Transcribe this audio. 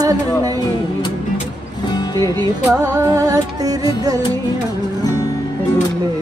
नहीं, तेरी खातिर गलियां।